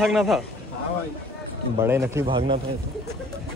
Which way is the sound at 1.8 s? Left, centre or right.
Centre.